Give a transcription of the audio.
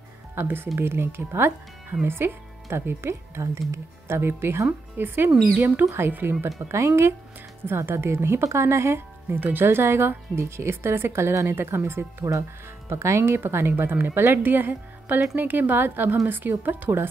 अब इसे बेलने के बाद हम इसे तवे पे डाल देंगे। तवे पे हम इसे medium to high flame पर पकाएंगे, ज़्यादा देर नहीं पकाना है, नहीं तो जल जाएगा। देखिए इस तरह से कलर आने तक हम इसे थोड़ा पकाएंगे। पकाने के बाद हमने पलट दिया है। पलटने के बाद अब हम इसके ऊपर थोड़ा